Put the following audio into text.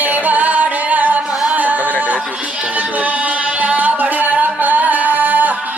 கொண்டு வந்து ரெண்டு பேர்த்தி விட்டுட்டு தூங்கிட்டு.